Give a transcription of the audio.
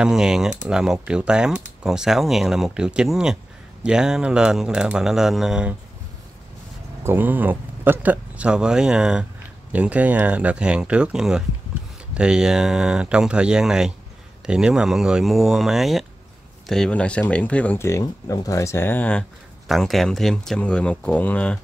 5.000 là 1,8 triệu, còn 6.000 là 1,9 triệu nha. Giá nó lên có lẽ và nó lên cũng một ít á, so với những cái đợt hàng trước nha mọi người. Thì trong thời gian này thì nếu mà mọi người mua máy á, thì bên bạn sẽ miễn phí vận chuyển, đồng thời sẽ tặng kèm thêm cho mọi người một cuộn.